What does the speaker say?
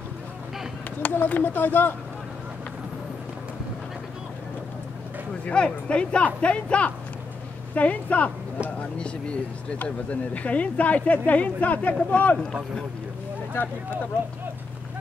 Chenjaladi mataida. Hey, Chahincha, Chahincha, Chahincha. Ani se bhi stretcher bachane re. Chahincha, I said Chahincha, take the ball.